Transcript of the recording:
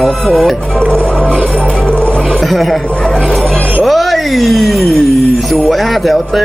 โอ้โห เฮ้ย สวย5แถวเต็ม